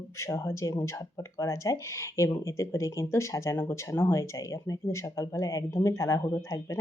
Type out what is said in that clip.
সহজে এবং ঝটপট করা যায় এবং এতে করে কিন্তু সাজানো গোছানো হয়ে যায়। আপনার কিন্তু সকালবেলা একদমই তাড়াহুড়ো থাকবে না।